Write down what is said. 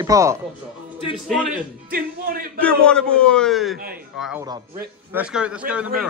Part. Didn't want it. Didn't want it, Didn't want it, boy. Hey. All right, hold on. Let's go. Let's go in the mirror.